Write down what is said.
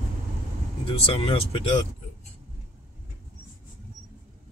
Do something else productive.